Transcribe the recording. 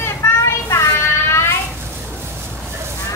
包100。